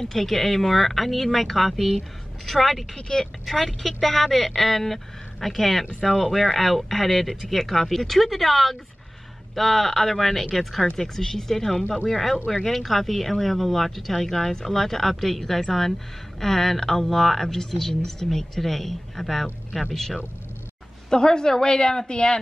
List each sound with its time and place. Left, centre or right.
0.1 s speech: centre
21.1 s a woman's voice: centre